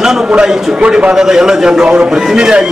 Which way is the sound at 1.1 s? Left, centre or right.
Centre.